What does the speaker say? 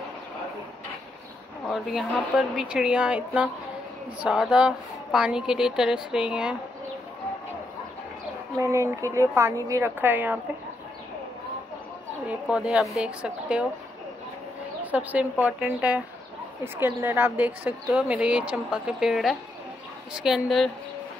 और यहाँ पर भी चिड़िया इतना ज़्यादा पानी के लिए तरस रही हैं। मैंने इनके लिए पानी भी रखा है यहाँ पे। ये पौधे आप देख सकते हो, सबसे इम्पोर्टेंट है। इसके अंदर आप देख सकते हो मेरे ये चंपा के पेड़ है, इसके अंदर।